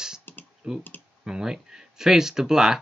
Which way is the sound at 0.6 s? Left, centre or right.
Right.